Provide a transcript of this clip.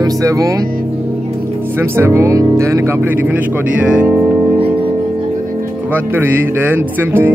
Same 7, same 7. Then you can play the diminished chord here over 3. Then same thing.